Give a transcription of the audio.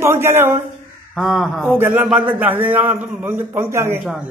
پہنچنا ہن۔ ہاں، ہاں۔ اوہ گلاں باتاں دسدے جانا، پہنچاں گے۔ پہنچاں گے۔